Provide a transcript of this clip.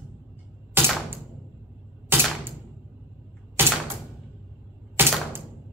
(no speech)